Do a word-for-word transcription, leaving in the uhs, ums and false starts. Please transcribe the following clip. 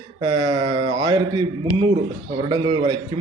ஆயிரத்தி முந்நூறு வருடங்கள் வரைக்கும்.